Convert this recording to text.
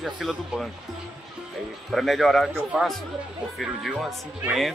A fila do banco. Aí, para melhorar o que eu faço, eu confiro de 1 a 50.